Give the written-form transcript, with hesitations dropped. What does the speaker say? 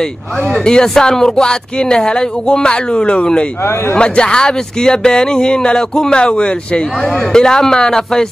Iyo saan murgucadkiinna helay ugu macluulownay, majaxaabiskiyo beenihiinnala ku maaweelshay ilaa maanafays.